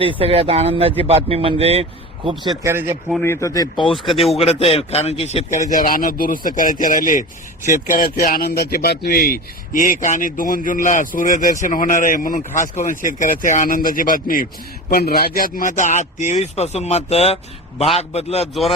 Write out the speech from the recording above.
सगळ्यात आनंदाची बातमी म्हणजे खूप शेतकऱ्याचे फोन येत होते, पाऊस कधी उघडत आहे, कारण की शेतकऱ्याचे रानं दुरुस्त करायचे राहिले. शेतकऱ्याचे आनंदाची बातमी, 1 आणि 2 जूनला सूर्यदर्शन होणार आहे, म्हणून खास करून शेतकऱ्याच्या आनंदाची बातमी. पण राज्यात मात्र आज 23 पासून मात्र भाग बदलत जोरात.